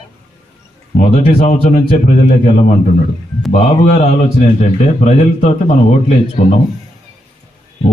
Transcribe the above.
మొదటి సంవత్సరం నుంచే ప్రజల్లోకి వెళ్ళమంటున్నాడు. బాబు గారి ఆలోచన ఏంటంటే ప్రజలతోటి మనం ఓట్లు వేయించుకున్నాం.